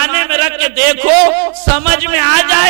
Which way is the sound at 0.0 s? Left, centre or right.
Centre.